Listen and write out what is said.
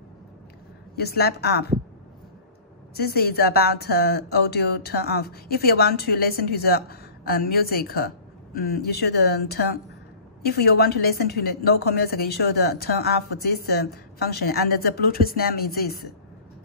You slap up. This is about audio turn off. If you want to listen to the music, you should turn. If you want to listen to the local music, you should turn off this function. And the Bluetooth name is this.